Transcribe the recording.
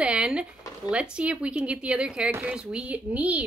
Then, let's see if we can get the other characters we need.